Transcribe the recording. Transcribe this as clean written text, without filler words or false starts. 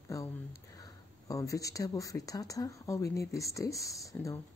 vegetable frittata. All we need is this, you know.